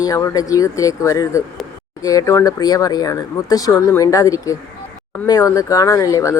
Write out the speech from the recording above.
അവളുടെ ജീവിതത്തിലേക്ക് വരരുത്. കേട്ടുകൊണ്ട് പ്രിയ പറയാണ്, മുത്തശ്ശി ഒന്നും മിണ്ടാതിരിക്ക്, അമ്മയെ ഒന്ന് കാണാനല്ലേ വന്നത്.